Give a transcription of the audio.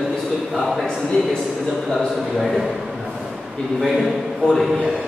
इसको आप फ्रैक्शन नहीं कह सकते जब तक आप इसको डिवाइड ना करें। ये डिवाइड हो रही है।